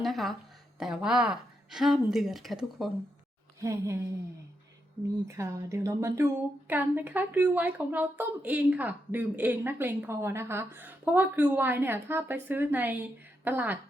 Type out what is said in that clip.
นะคะ แต่ว่าห้ามเดือดค่ะทุกคน แฮ่ๆนี่ค่ะ เดี๋ยวเรามาดูกันนะคะ Glühwein ของเราต้มเองค่ะ ดื่มเองนักเลงพอนะคะ เพราะว่า Glühwein เนี่ยถ้าไปซื้อในตลาด